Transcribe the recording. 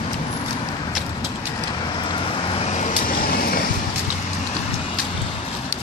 (no speech)